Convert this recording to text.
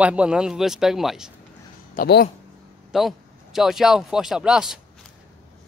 Mais bananas, vou ver se pego mais. Tá bom? Então, tchau, tchau. Um forte abraço.